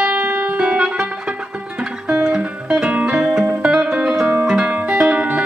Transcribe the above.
(no speech)